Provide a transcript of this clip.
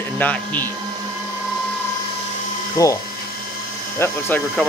And not heat. Cool. That looks like we're coming.